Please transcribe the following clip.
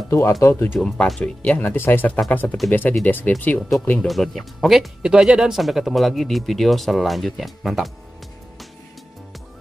Atau 74 cuy ya. Nanti saya sertakan seperti biasa di deskripsi untuk link downloadnya. Oke, itu aja dan sampai ketemu lagi di video selanjutnya. Mantap.